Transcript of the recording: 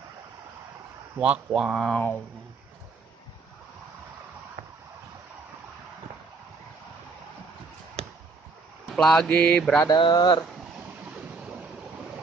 Wak wow. Lagi, brother.